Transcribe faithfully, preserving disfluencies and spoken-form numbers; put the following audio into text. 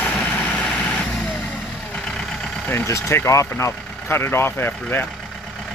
And just take off, and I'll cut it off after that.